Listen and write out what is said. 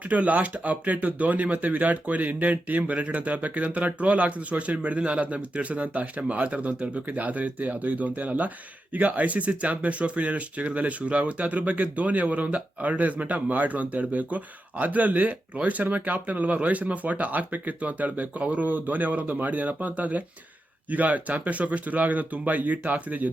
Last update, Dhoni ಮತ್ತೆ Virat Kohli Indian team related ಅಂತ ಹೇಳ್ಬೇಕು. ಇದೊಂಥರ ಟ್ರೋಲ್ ಆಗ್ತದೆ ಸೋಷಿಯಲ್ ಮೀಡಿಯಾದಲ್ಲಿ. ನಾನು ಅದು ನಮಗೆ ತಿಳಿಸೋದಂತ ಅಷ್ಟೇ ಮಾಡ್ತಾ ಇರೋದು ಅಂತ ಹೇಳ್ಬೇಕು. ಇದು ಯಾವುದೇ ರೀತಿ ಅದು ಇದು ಅಂತ ಏನಲ್ಲ. ಈಗ ICC champions trophy ಏನು ಶೀಘ್ರದಲ್ಲೇ ಶುರು ಆಗುತ್ತೆ. ಅದ್ರ ಬಗ್ಗೆ ಧೋನಿ ಅವರ ಒಂದು ಅಡ್ವರ್ಟೈಸ್ಮೆಂಟ್ ಮಾಡ್ರು ಅಂತ ಹೇಳ್ಬೇಕು. ಅದರಲ್ಲಿ ರೋಹಿತ್ ಶರ್ಮಾ ಕ್ಯಾಪ್ಟನ್ ಅಲ್ವಾ, ರೋಹಿತ್ ಶರ್ಮಾ ಫೋಟೋ ಹಾಕ್ಬೇಕಿತ್ತು ಅಂತ ಹೇಳ್ಬೇಕು. ಅವರು ಧೋನಿ ಅವರೊಂದು ಮಾಡಿದೇನಪ್ಪ ಅಂತಂದ್ರೆ, ಈಗ ಚಾಂಪಿಯನ್ಸ್ ಟ್ರೋಫಿ ಶುರು ಆಗಿದೆ, ತುಂಬಾ ಹೀಟ್ ಆಗ್ತಿದೆ.